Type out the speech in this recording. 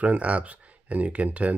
Apps, and you can turn